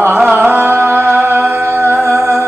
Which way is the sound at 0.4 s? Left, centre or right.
Right.